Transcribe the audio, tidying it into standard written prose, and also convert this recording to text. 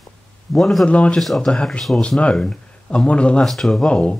One of the largest of the hadrosaurs known, and one of the last to evolve,